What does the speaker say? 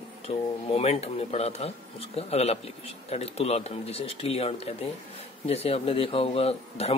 जो मोमेंट हमने पढ़ा था उसका अगला application, that is तुलादंड, जिसे स्टील यार्न कहते हैं। जैसे आपने देखा होगा धर्म।